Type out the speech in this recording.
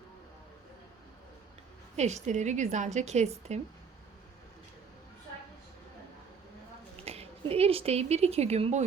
Erişteleri güzelce kestim. Şimdi erişteyi 1-2 gün boyunca